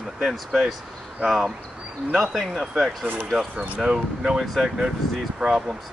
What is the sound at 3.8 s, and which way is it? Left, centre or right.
Speech, centre.